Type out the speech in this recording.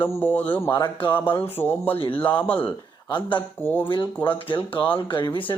போது மறக்காமல் சோம்பல் இல்லாமல் அந்த கோவில் குளத்தில் கால் கழுவி.